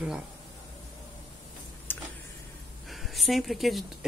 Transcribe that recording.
Lá. Sempre aqui